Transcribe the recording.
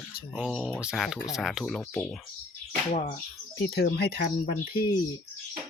ใช่ โอ้สาธุสาธุหลวงปู่ เพราะว่าที่เทอมให้ทันวันที่